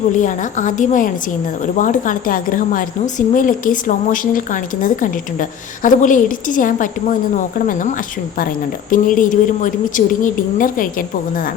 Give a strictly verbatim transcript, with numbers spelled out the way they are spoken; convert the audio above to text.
പൊളിയാണ്, ആദ്യമായാണ് ചെയ്യുന്നത്. ഒരുപാട് കാലത്തെ ആഗ്രഹമായിരുന്നു. സിനിമയിലൊക്കെ സ്ലോ മോഷനിൽ കാണിക്കുന്നത് കണ്ടിട്ടുണ്ട്. അതുപോലെ എഡിറ്റ് ചെയ്യാൻ പറ്റുമോ എന്ന് നോക്കണമെന്നും അശ്വിൻ പറയുന്നുണ്ട്. പിന്നീട് ഇരുവരും ഒരുമിച്ച് ഒരുങ്ങി ഡിന്നർ കഴിക്കാൻ പോകുന്നതാണ്.